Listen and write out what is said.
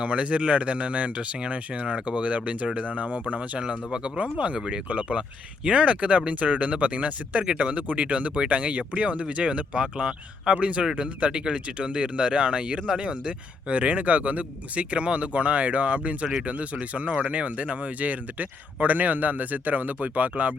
மலேசியாவில் அடுத்து என்னென்ன இன்ட்ரெஸ்டிங்கான விஷயம் நடக்க போகுது அப்படின்னு சொல்லிட்டு தான் நாம இப்போ நம்ம சேனலில் வந்து பார்க்க போகிறோம். வாங்க வீடியோக்குள்ள போகலாம். என்ன நடக்குது அப்படின்னு சொல்லிட்டு வந்து பார்த்தீங்கன்னா, சித்தர்கிட்ட வந்து கூட்டிகிட்டு வந்து போயிட்டாங்க. எப்படியோ வந்து விஜய் வந்து பார்க்கலாம் அப்படின்னு சொல்லிட்டு வந்து தட்டி கழிச்சிட்டு வந்து இருந்தார். ஆனால் இருந்தாலே வந்து ரேணுகாவுக்கு வந்து சீக்கிரமாக வந்து குணம் ஆகிடும் அப்படின்னு சொல்லிட்டு வந்து சொன்ன உடனே வந்து நம்ம விஜய் இருந்துட்டு உடனே வந்து அந்த சித்தரை வந்து போய் பார்க்கலாம்.